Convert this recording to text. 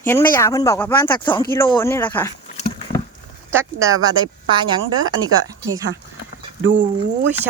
เห็นแม่ยาเพิ่นบอกว่าประมาณสัก2 กิโลนี่แหละค่ะ จักแต่ว่าได้ปลาหยังเด้ออันนี้ก็นี่ค่ะ ดู